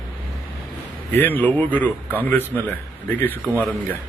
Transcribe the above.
ಏನ್ ಲವ್ ಗುರು ಕಾಂಗ್ರೆಸ್ ಮೇಲೆ ಡಿ.ಕೆ. ಶಿವಕುಮಾರನ್ಗೆ.